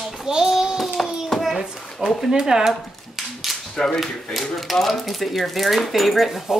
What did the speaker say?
Yay! Let's open it up. Strawberry's your favorite bug? Is it your very favorite in the whole